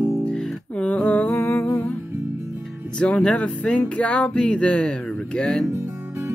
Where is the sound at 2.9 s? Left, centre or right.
Centre.